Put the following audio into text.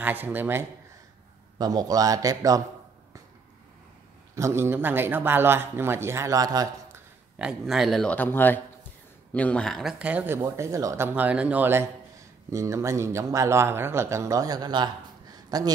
2 cm và một loa treble dome. Thoạt nhìn chúng ta nghĩ nó ba loa nhưng mà chỉ hai loa thôi. Cái này là lỗ thông hơi, nhưng mà hãng rất khéo khi bố trí cái lỗ thông hơi nó nhô lên, nhìn chúng ta nhìn giống ba loa và rất là cân đối cho cái loa. Tất nhiên.